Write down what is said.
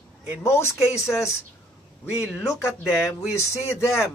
In most cases, we look at them, we see them.